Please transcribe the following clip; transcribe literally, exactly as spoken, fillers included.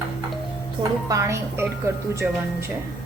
થોડું પાણી એડ કરતું જવાનું છે.